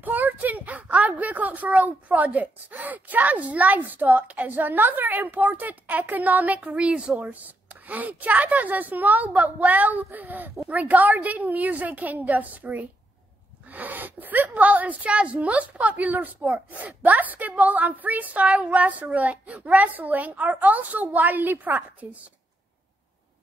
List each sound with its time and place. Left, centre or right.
0.0 s a child's voice: right